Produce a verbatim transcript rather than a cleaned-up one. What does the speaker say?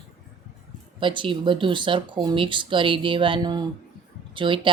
પછી બધું સરખું મિક્સ કરી દેવાનું. જોઈતા.